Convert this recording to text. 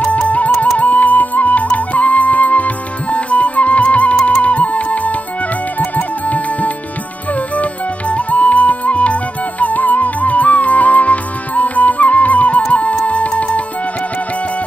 (no speech)